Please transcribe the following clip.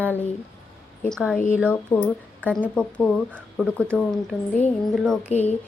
ఇక ఈలోపు కందిపప్పు ఉడుకుతూ ఉంటుంది. ఇందులోకి.